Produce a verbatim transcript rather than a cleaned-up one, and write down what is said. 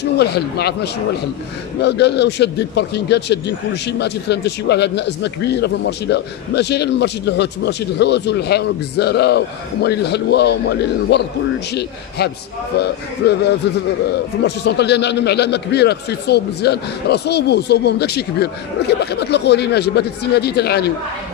شنو هو الحل؟ ما عرفناش شنو هو الحل. ما قالوا شادين الباركينغات، شادين كل شيء، ما تيدخل حتى شي واحد. عندنا أزمة كبيرة في ال marché، لا ماشي غير ال marché الحوت، marché الحوت والحانوت والجزاره ومالين الحلوى ومالين الورد، كل شيء حابس في, في, في, في, في ال marché central، لأن عندهم علامة كبيرة خصو يتصوب مزيان. راه صوبوا صوبوهم داكشي كبير، ولكن باقي ما طلقوه ليناش. باقي السنة هذه تنعانيو.